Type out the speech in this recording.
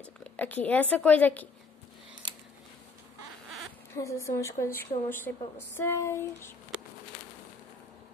Aqui, essa coisa aqui. Essas são as coisas que eu mostrei pra vocês.